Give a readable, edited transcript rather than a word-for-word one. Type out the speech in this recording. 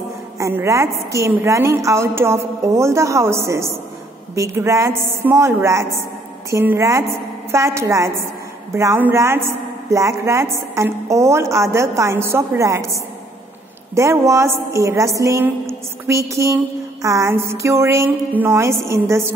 And rats came running out of all the houses. Big rats, small rats, thin rats, fat rats, brown rats, black rats, and all other kinds of rats. There was a rustling, squeaking and scurrying noise in the